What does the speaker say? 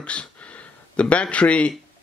The battery.